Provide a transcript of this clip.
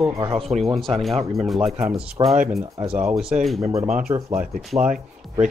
Arhaus 21 signing out. Remember to like, comment, subscribe, and as I always say, remember the mantra: fly, fix, fly. Break.